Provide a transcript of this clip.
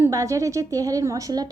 বাজারে যে তেহারির মশলাটা